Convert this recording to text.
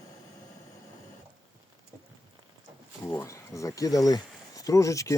Вот, закидали стружечки.